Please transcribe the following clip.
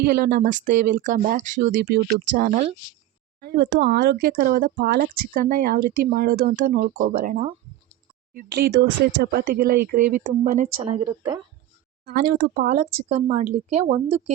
Hello, ನಮಸ್ತೆ, welcome back Shivadeep YouTube channel. ಇವತ್ತು ಆರೋಗ್ಯಕರವಾದ ಪಾಲಕ್ ಚಿಕನ್ನ ಯಾವ ರೀತಿ ಮಾಡೋದು ಅಂತ ನೋಡ್ಕೊಬರೋಣ. ಇಡ್ಲಿ, ದೋಸೆ, ಚಪಾತಿಗೆಲ್ಲ ಈ ಗ್ರೇವಿ ತುಂಬಾ ಚೆನ್ನಾಗಿರುತ್ತೆ. ನಾನಿವತ್ತು ಪಾಲಕ್ ಚಿಕನ್ ಮಾಡಲಿಕ್ಕೆ 1 ಕೆ.